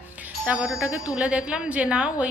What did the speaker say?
তারপর ওটাকে তুলে দেখলাম যে না, ওই।